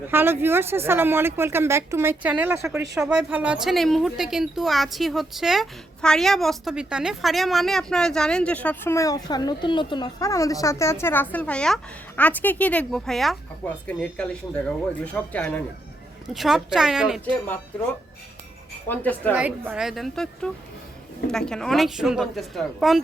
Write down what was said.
Hello viewers, আসসালামু আলাইকুম, welcome back to my channel. আশা করি সবাই ভালো আছেন। এই মুহূর্তে কিন্তু আছি হচ্ছে ফারিয়া বস্ত্রবিতানে। ফারিয়া মানে আপনারা জানেন যে সবসময় অফার, নতুন নতুন অফার। আমাদের সাথে আছে রাসেল ভাইয়া। আজকে কি দেখবো ভাইয়া? আপু, আজকে নেট কালেকশন দেখাবো। এগুলো সব চায়না নেট। সব চায়না নেট। হচ্ছে মাত্র 50 টাকা। লাইট বাড়ায় দেন তো একটু। দেখেন, অনেক সুন্দর। 50 টাকা।